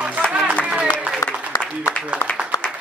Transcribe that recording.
Peter.